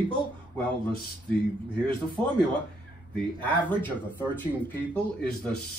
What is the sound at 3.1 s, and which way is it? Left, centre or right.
Speech, centre.